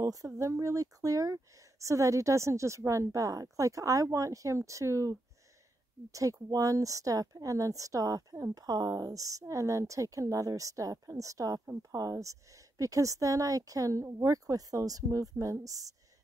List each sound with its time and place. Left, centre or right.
0.0 s speech: right
6.1 s speech: right